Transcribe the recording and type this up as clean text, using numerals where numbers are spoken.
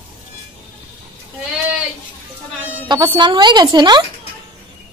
পাপা স্নান হয়ে গেছে না?